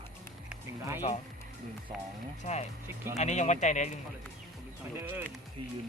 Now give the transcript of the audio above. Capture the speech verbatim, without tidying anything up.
หนึ่ง หมื่นสอง หมื่นสอง ใช่ อันนี้ยังวัดใจได้หนึ่ง ที่ยืน